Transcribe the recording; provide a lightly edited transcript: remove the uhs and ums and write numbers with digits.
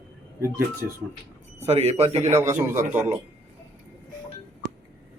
విజ్ఞప్తి చేసుకుంటున్నాను. సార్, ఏ పార్టీకి వెళ్ళే అవకాశం ఉంది సార్ త్వరలో?